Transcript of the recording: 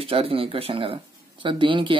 Discharging equation కదా. So దీనికి.